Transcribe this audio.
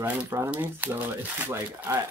Right in front of me, so it's like I